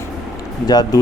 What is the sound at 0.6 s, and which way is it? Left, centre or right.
Speech, left.